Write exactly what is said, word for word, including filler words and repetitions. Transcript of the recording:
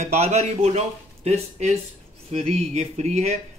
मैं बार बार ये बोल रहा हूँ, this is free, ये फ्री है।